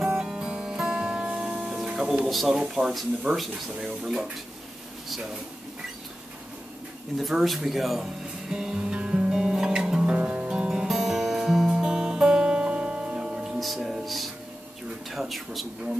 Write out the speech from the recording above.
There's a couple little subtle parts in the verses that I overlooked. So in the verse we go, you know, when he says, your touch was a warm